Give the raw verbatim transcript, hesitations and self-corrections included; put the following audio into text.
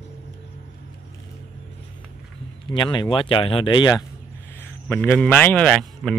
Nhánh này quá trời thôi, để mình ngưng máy mấy bạn. Mình.